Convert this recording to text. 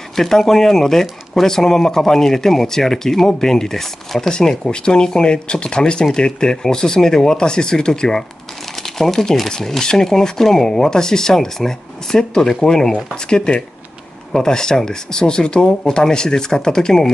ぺったんこになるので、これそのままカバンに入れて持ち歩きも便利です。私ね、こう人にこれちょっと試してみてっておすすめでお渡しするときは、この時にですね、一緒にこの袋もお渡ししちゃうんですね。セットでこういうのもつけて渡しちゃうんです。そうすると、お試しで使った時も